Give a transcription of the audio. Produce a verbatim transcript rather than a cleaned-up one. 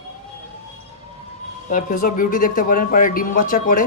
Face of beauty দেখতে পারেন, পায়রা ডিম বাচ্চা করে।